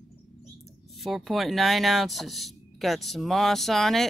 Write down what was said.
4.9 ounces. Got some moss on it.